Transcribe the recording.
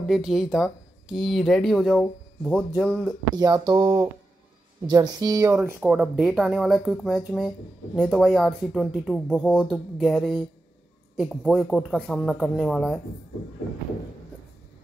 Update यही था कि रेडी हो जाओ, बहुत जल्द या तो जर्सी और स्क्वाड अपडेट आने वाला है क्विक मैच में, नहीं तो भाई RC22 बहुत गहरे एक बॉयकॉट का सामना करने वाला है।